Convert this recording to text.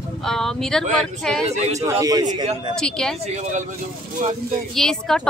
Mirror work है, ठीक है। ये इसका।